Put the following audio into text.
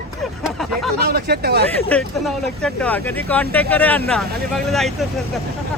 शेठचं नाव लक्षात ठेवा. शेठचं नाव लक्षात ठेवा, कधी कॉन्टॅक्ट करे यांना अलिबागला जायचं असेल तर.